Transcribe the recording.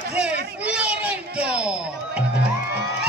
Ray Florendo.